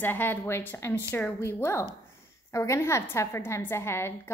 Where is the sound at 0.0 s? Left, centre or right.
Left.